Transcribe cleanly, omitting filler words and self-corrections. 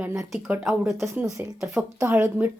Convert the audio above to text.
मुलांना तिखट आवडतच नसेल तर फक्त हळद मीठ.